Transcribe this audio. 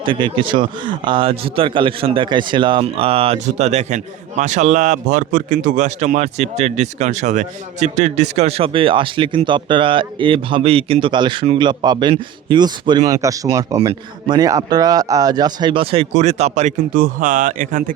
থেকে কিছু জুতার কালেকশন দেখাইছিলাম। জুতা দেখেন মাশাল্লাহ ভরপুর কিন্তু customer. Chip rate discount শপে, chip rate discount শপে আসলে কিন্তু আপনারা এভাবেই কিন্তু কালেকশনগুলো পাবেন, হিউজ পরিমাণ কাস্টমার পাবেন। মানে আপনারা যাচাই বাছাই করে তারপরে কিন্তু এখান থেকে।